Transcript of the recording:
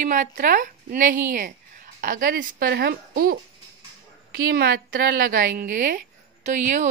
मात्रा नहीं है। अगर इस पर हम उ की मात्रा लगाएंगे तो ये हो।